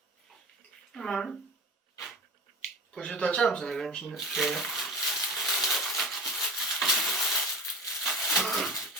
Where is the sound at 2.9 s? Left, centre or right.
Centre.